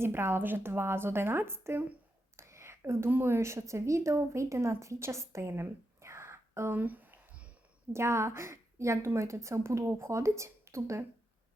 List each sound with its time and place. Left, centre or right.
0.0 s speech: right
2.3 s whispering: right
3.1 s a woman's voice: right
6.7 s a sound: right
7.9 s a woman's voice: right